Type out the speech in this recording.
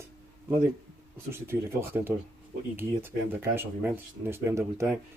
Mandem substituir aquele retentor e guia, depende da caixa, obviamente, neste BMW tem.